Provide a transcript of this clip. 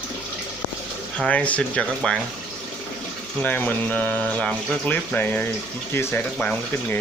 Hi, xin chào các bạn. Hôm nay mình làm cái clip này chia sẻ các bạn một cái kinh nghiệm.